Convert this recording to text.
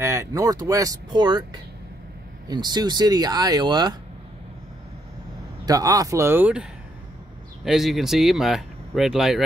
At Northwest Pork in Sioux City, Iowa, to offload. As you can see, my red light.